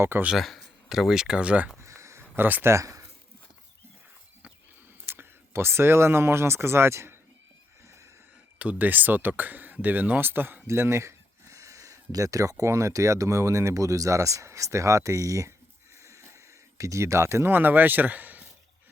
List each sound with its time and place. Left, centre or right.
0.3 s speech: centre
1.8 s a sound: right
2.3 s speech: right
2.7 s a sound: right
5.1 s speech: right
7.9 s neigh: right
8.5 s speech: right
10.7 s speech: right
16.0 s a sound: right
17.5 s speech: right